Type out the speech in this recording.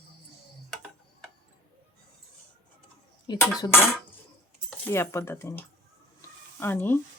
इथे सुद्धा या पद्धतीने. आणि